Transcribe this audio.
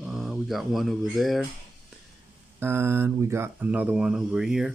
We got one over there, and we got another one over here.